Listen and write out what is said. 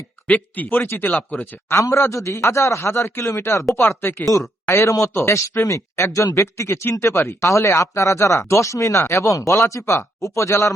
ব্যক্তি পরিচিতি লাভ করেছে। আমরা যদি হাজার হাজার কিলোমিটার ওপার থেকে নূর ভাইয়ের মতো দেশপ্রেমিক একজন ব্যক্তিকে চিনতে পারি, তাহলে আপনারা যারা দশমিনা এবং গলাচিপা উপজেলার।